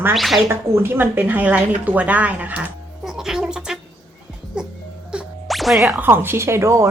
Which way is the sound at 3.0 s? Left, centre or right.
Centre.